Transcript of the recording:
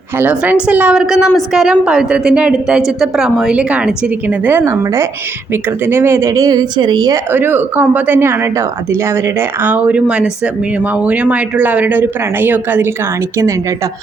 Hello friends, എല്ലാവർക്കും നമസ്കാരം. പവിത്രത്തിന്റെ അടുത്ത ആഴ്ചത്തെ പ്രൊമോയിൽ കാണിച്ചിരിക്കുന്നത് നമ്മുടെ വിക്രത്തിന്റെ വേദയുടെ ഒരു ചെറിയ ഒരു കോംബോ തന്നെയാണ് കേട്ടോ. അതിൽ അവരുടെ ആ ഒരു മനസ്സ് മൗനമായിട്ടുള്ള അവരുടെ ഒരു പ്രണയമൊക്കെ അതിൽ കാണിക്കുന്നുണ്ട് കേട്ടോ.